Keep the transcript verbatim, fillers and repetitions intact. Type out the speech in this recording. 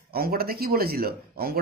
অঙ্কটাতে কি বলেছিল? অঙ্ক।